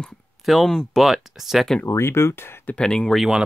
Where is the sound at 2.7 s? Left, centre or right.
Centre.